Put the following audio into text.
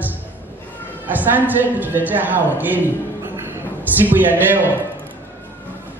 Asante kutuletea hawa wageni siku ya leo.